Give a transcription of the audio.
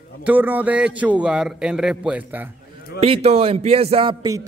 Turno de Sugar en respuesta. Pito empieza, pito.